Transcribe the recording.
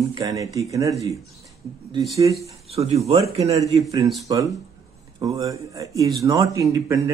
Kinetic energy. This is so the work energy principle is not independent.